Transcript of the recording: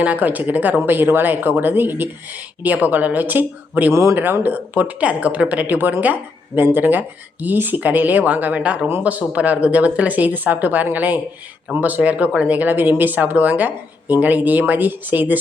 நாக்க வச்சுக்கிடுங்க. ரொம்ப இருவாலாக இருக்கக்கூடாது. இடியாப்ப குழல்ல வச்சு இப்படி 3 ரவுண்டு போட்டுட்டு அதுக்கப்புறம் பிரட்டி போடுங்க, வெந்துடுங்க. ஈஸி, கடையிலே வாங்க வேண்டாம். ரொம்ப சூப்பராக இருக்கும். தினத்தில் செய்து சாப்பிட்டு பாருங்களேன், ரொம்ப சுவையாக இருக்கும். குழந்தைகளாம் விரும்பி சாப்பிடுவாங்க. நீங்களும் இதே மாதிரி செய்து.